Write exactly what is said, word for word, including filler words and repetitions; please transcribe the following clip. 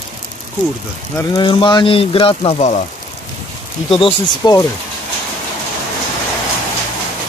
Kurde, normalnie grad nawala. I to dosyć spory.